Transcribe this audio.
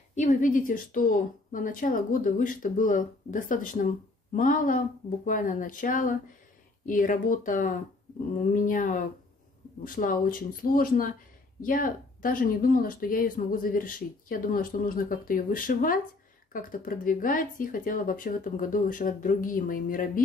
И вы видите, что на начало года вышито было достаточно мало, буквально начало, и работа у меня шла очень сложно. Я даже не думала, что я ее смогу завершить. Я думала, что нужно как-то ее вышивать, как-то продвигать, и хотела вообще в этом году вышивать другие мои мироби.